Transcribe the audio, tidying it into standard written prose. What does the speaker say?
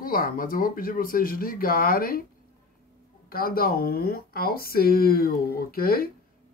Mas eu vou pedir para vocês ligarem cada um ao seu, ok?